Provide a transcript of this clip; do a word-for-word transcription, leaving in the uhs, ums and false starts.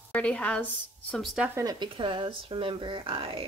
Already has some stuff in it because remember I